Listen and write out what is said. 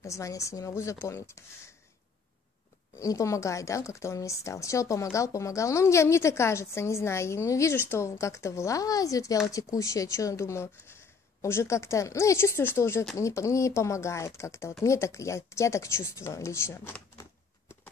Название себе не могу запомнить. Не помогает, да, как-то он мне стал. Сначала помогал, помогал. Ну, мне так кажется, не знаю. Ну, вижу, что как-то вылазит вялотекущее, что, думаю, уже как-то, ну, я чувствую, что уже не помогает как-то. Вот мне так, я так чувствую лично.